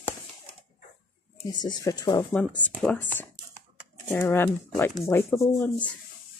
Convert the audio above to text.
This is for 12 months plus. They're like wipeable ones.